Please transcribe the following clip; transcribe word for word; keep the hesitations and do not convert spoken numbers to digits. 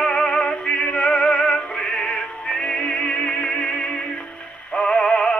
In every sea.